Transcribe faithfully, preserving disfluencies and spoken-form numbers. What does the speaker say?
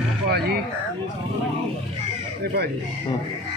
भाजी, ए भाजी।